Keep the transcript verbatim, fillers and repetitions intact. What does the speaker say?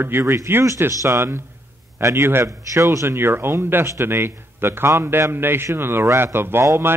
You refused His Son, and you have chosen your own destiny, the condemnation and the wrath of Almighty.